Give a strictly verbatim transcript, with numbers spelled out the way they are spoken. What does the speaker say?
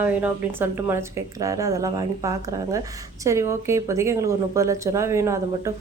வேணும் அப்படின்னு சொல்லிட்டு மனோஜ் கேட்குறாரு. அதெல்லாம் வாங்கி பார்க்குறாங்க. சரி ஓகே, இப்போதைக்கு எங்களுக்கு ஒரு முப்பது லட்ச ரூபா வேணும், அதை மட்டும்.